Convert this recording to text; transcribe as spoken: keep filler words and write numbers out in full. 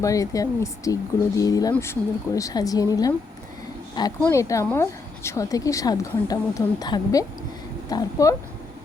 এবার এতে আমি স্টিকগুলো দিয়ে দিলাম, সুন্দর করে সাজিয়ে নিলাম। এখন এটা আমার ছ থেকে সাত ঘন্টা মতন থাকবে। তারপর।